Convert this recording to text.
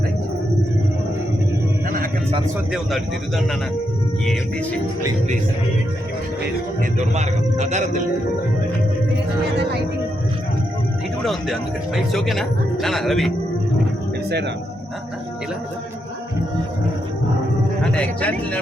నాన్న, అక్కడ సరస్వతి ఉంది, అటు తిరుగుతాను నాన్న. ఏమిటి? Please please please, నేను దుర్మార్గం అదారతల్లి. ఇది కూడా ఉంది, అందుకని. ఇట్స్ ఓకేనా నాన్న? రవి, ఇటు సైడ్ రా. ఇలా ఇలా అంటే ఎగ్జాక్ట్లీ.